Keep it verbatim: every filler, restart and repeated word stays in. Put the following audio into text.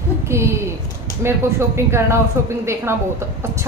कि मेरे को शॉपिंग करना और शॉपिंग देखना बहुत अच्छा।